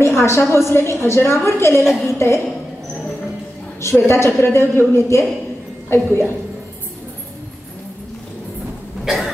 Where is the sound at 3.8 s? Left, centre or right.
Left.